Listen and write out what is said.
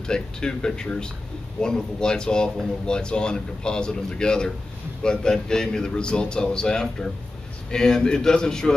Take two pictures, one with the lights off, one with the lights on, and composite them together. But that gave me the results I was after. And it doesn't show